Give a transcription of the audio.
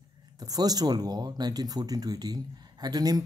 The First World War, 1914 to 18, had an